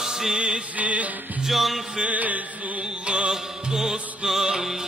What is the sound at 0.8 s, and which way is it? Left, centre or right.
Music, right.